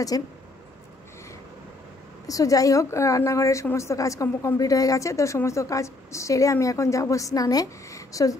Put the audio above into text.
আছে। সো যাই হোক, রান্নাঘরের সমস্ত কাজ কমপ্লিট হয়ে গেছে। তো সমস্ত কাজ সেরে আমি এখন যাব স্নানে। সো।